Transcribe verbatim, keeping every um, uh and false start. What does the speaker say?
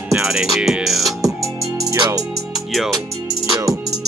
Out of here. Yo, yo, yo.